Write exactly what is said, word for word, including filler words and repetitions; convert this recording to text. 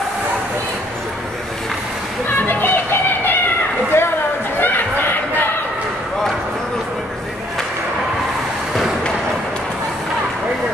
Get down, Alexander.